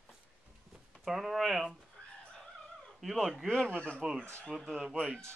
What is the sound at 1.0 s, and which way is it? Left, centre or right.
Speech, centre.